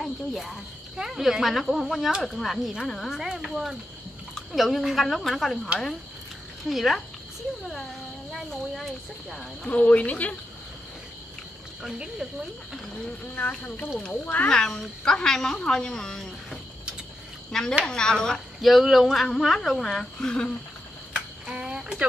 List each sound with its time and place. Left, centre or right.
0.0 s speech: centre
4.5 s speech: centre
6.7 s speech: centre
8.5 s speech: centre
9.7 s a woman's voice: left
11.8 s speech: centre
13.2 s a woman's voice: left
15.0 s a woman's voice: centre
17.5 s a woman's voice: centre
18.6 s speech: centre
21.1 s a sound: centre